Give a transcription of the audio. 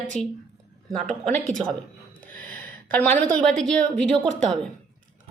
যাচ্ছি, নাটক অনেক কিছু হবে। কারণ মাঝে মাঝে ওই বাড়িতে গিয়ে ভিডিও করতে হবে।